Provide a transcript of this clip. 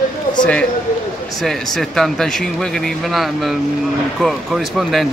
Se 75 grivna corrispondenti.